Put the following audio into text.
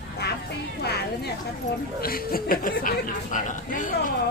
3 ปีกว่าแล้วเนี่ยตะพล มาแล้ว ยังหล่อ